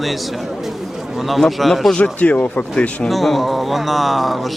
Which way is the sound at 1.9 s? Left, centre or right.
Left.